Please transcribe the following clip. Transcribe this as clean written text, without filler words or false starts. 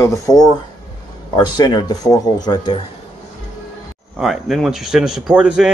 So the four are centered, the four holes right there. All right, then once your center support is in,